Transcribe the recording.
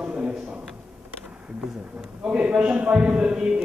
To the next one. Okay, question 5 to the team.